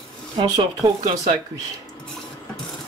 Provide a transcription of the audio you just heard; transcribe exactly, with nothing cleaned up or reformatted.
On se retrouve quand ça cuit.